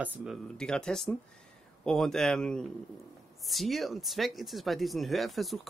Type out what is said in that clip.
Die gerade testen. Und Ziel und Zweck ist es bei diesem Hörversuch.